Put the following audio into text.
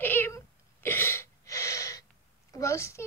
Name. Rusty.